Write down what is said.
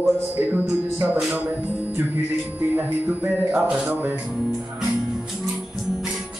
बस देखूं तुझे सपनों में, क्योंकि दिखती नहीं तू मेरे अपनों में।